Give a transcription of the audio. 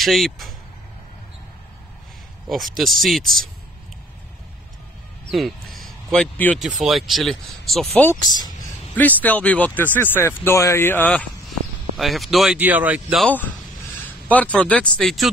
Shape of the seeds. Quite beautiful actually. So folks, please tell me what this is. I have no idea right now. Apart from that, stay tuned.